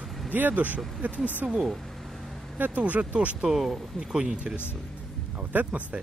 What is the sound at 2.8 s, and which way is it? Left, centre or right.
Speech, right.